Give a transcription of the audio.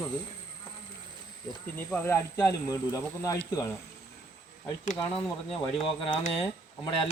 Just ഇനിയിപ്പോൾ അവരെ അടിച്ചാലും വേണ്ടൂല, നമുക്കൊന്ന് അഴിച്ചു കാണാം. അഴിച്ചു കാണാമെന്ന് പറഞ്ഞാൽ വഴിപോക്കനാന്നേ നമ്മുടെ.